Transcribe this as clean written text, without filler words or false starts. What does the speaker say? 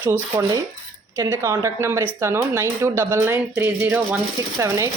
చూసుకోండి. కింద contact number ఇస్తాను, 9299301678.